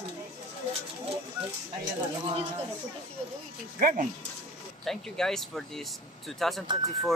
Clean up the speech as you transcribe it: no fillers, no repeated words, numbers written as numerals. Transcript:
Dragon. Thank you guys for this 2024.